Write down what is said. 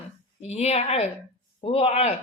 ய, உ.